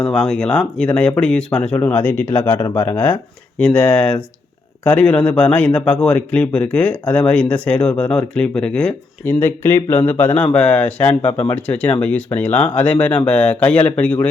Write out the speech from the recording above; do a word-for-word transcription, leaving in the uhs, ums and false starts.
வந்து வாங்கிக்கலாம். இதை நான் எப்படி யூஸ் பண்ண சொல்லிட்டு உங்களுக்கு அதையும் டீட்டெயிலாக காட்டுறேன் பாருங்கள். இந்த கருவியில் வந்து பார்த்தீங்கன்னா இந்த பக்கம் ஒரு கிளிப் இருக்குது. அதே மாதிரி இந்த சைடு ஒரு பார்த்தீங்கன்னா ஒரு கிளிப் இருக்குது. இந்த கிளிப்பில் வந்து பார்த்தீங்கன்னா நம்ம சாண்ட் பேப்பரை மடித்து வச்சு நம்ம யூஸ் பண்ணிக்கலாம். அதே மாதிரி நம்ம கையால் பிடிக்கக்கூடிய.